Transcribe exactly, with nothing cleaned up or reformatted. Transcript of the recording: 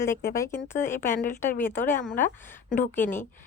দেখতে পাই, কিন্তু এই প্যান্ডেলটার ভেতরে আমরা ঢুকিনি।